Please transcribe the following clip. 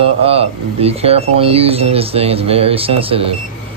Up. Be careful when using this thing. It's very sensitive.